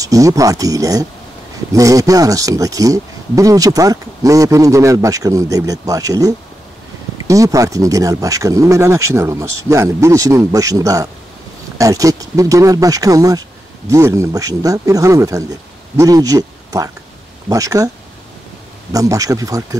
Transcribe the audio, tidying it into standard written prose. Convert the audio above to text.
İYİ Parti ile MHP arasındaki birinci fark MHP'nin genel başkanının Devlet Bahçeli, İYİ Parti'nin genel başkanının Meral Akşener olması. Yani birisinin başında erkek bir genel başkan var, diğerinin başında bir hanımefendi. Birinci fark. Başka? Ben başka bir fark göremiyorum.